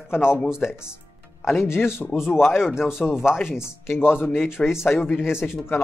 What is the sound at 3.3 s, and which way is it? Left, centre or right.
Speech, left.